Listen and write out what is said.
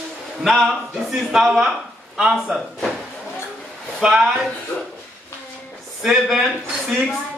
Now, this is our answer. 5, 7, 6.